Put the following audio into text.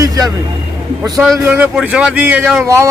আমি পরিষেবা দিয়ে গেছে আমার বাবা।